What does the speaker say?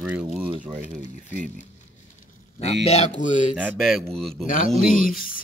Real woods right here, you feel me? Not backwoods. Not backwoods, but not woods. Leaves.